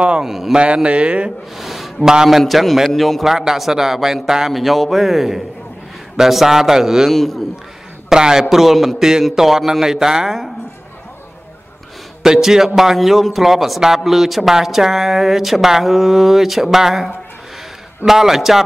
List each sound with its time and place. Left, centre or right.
0.2 s a man's voice: centre
0.8 s speech: right
1.6 s a sound: centre
2.2 s a man's voice: centre
7.1 s a man's voice: centre
8.1 s a man's voice: centre
12.2 s a man's voice: centre